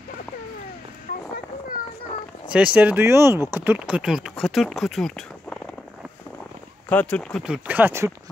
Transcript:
Sesleri duyuyor musunuz? Kuturt kuturt, kuturt kuturt. Katurt kuturt, katurt.